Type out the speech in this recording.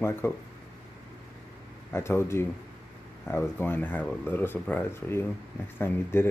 My coat. I told you I was going to have a little surprise for you next time you did it.